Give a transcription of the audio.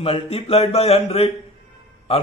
Multiplied by 100.